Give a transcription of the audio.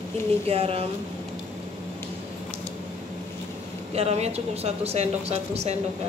Ini garam. Garamnya cukup 1 sendok, 1 sendok.